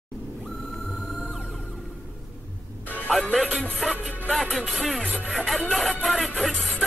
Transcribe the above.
I'm making fucking mac and cheese, and nobody can stop.